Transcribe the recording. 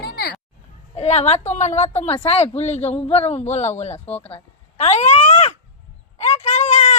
એટલે વાતોમાં ને વાતોમાં સાહેબ ભૂલી ગયો. ઉભો રહું, બોલાવું ઓલા છોકરા. કાળિયા, એ કાળિયા.